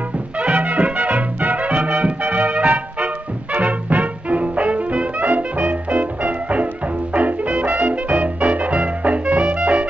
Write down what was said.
(no speech)